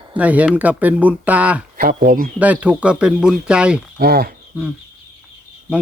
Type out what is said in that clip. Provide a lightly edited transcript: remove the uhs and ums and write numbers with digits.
ได้เห็นก็เป็นบุญตา ครับผม ได้ถูกก็เป็นบุญใจ บาง